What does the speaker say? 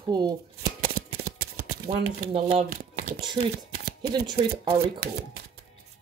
Pull one from the Love, the Truth, Hidden Truth Oracle.